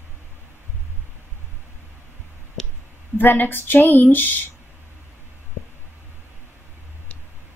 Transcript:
Then exchange.